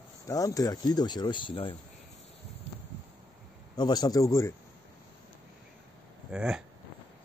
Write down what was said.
Tamte jak idą, się rozcinają. Zobacz tamte u góry.